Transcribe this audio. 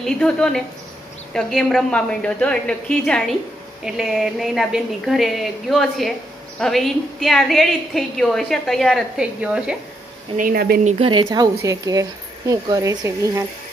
લીધો હતો ને તો ગેમ રમવા માંડ્યો હતો, એટલે ખીજાણી, એટલે નૈનાબેનની ઘરે ગયો છે. હવે એ ત્યાં રેડી જ થઈ ગયો હશે, તૈયાર જ થઈ ગયો હશે. નૈનાબેનની ઘરે જવું છે કે શું કરે છે વિહાન.